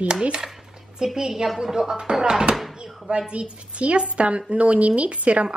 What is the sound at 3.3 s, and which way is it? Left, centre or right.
A woman's voice, right.